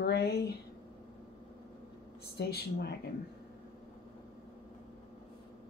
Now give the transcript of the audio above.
Gray station wagon.